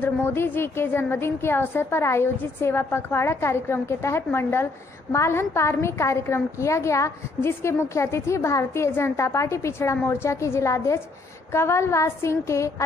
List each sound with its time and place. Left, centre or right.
0.0 s a woman's voice: left